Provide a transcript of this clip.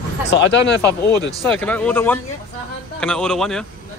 So I don't know if I've ordered. Sir, can I order one? Can I order one, yeah?